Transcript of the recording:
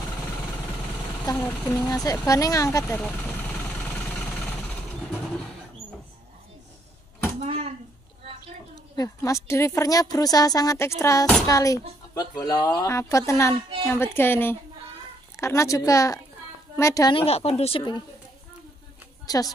Tah, Lur, gini ngasih bane ngangkat ya, Lur. Mas drivernya berusaha sangat ekstra sekali. Abot bola. Abot tenan nyambut gawe ini. Karena juga medannya nggak kondusif ini. Jos.